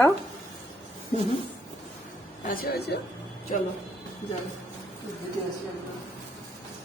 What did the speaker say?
আসো আসো, চলো যাও, হেঁটে আসি একবার।